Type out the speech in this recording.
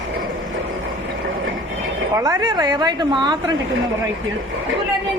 വളരെ റെയറായിട്ട് മാത്രം കിട്ടുന്ന വെറൈറ്റിയാണ്. അതുപോലെ തന്നെ.